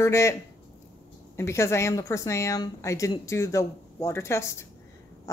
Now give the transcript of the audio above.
It, and because I am the person I am, I didn't do the water test.